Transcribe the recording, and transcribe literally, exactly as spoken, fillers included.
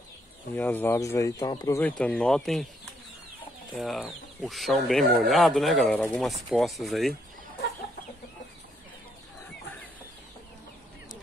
E as aves aí estão aproveitando. Notem é, o chão bem molhado, né, galera? Algumas poças aí.